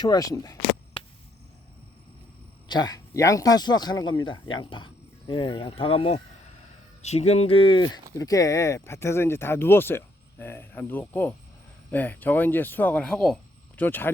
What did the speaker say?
출발했습니다. 자, 양파 수확하는 겁니다. 양파. 예, 양파가 뭐 지금 이렇게 밭에서 이제 다 누웠어요. 예, 다 누웠고, 예, 저거 이제 수확을 하고 저 자리.